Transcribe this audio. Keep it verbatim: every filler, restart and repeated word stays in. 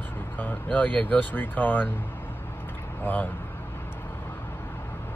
Recon. Oh yeah, Ghost Recon. Um.